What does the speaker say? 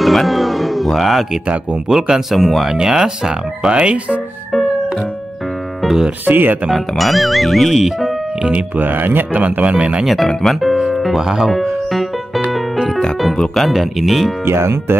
Teman-teman. Wah, kita kumpulkan semuanya sampai bersih ya teman-teman. Ih, ini banyak teman-teman mainannya teman-teman. Wow, kita kumpulkan dan ini yang